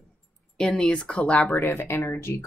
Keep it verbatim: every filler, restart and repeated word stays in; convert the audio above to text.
in these collaborative energy